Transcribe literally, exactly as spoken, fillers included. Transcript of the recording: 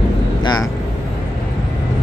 Nah.